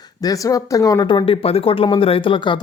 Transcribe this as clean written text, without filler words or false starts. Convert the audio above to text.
దేశవ్యాప్తంగా ఉన్నటువంటి 10 కోట్ల మంది రైతుల ఖాతా.